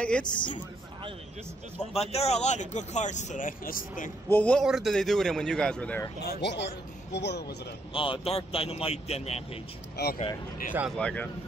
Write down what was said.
It's But there are a lot of good cards today. That's the thing. Well, what order did they do it in when you guys were there? What order was it in? Dark, Dynamite, then Rampage. Okay, yeah. Sounds like it.